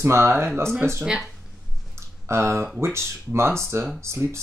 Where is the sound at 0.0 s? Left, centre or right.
Right.